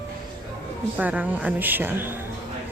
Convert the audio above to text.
Parang ano siya.